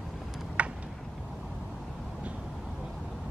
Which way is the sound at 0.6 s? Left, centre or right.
Centre.